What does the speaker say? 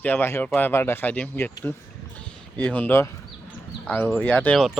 এতিয়া বাহিৰৰ পৰা এবাৰ দেখাই দিম গেটটো, কি সুন্দৰ। আৰু ইয়াতে।